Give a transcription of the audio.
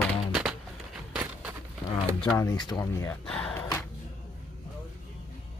On Johnny Storm yet.